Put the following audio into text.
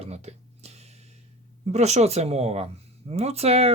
Про що це мова? Ну, це.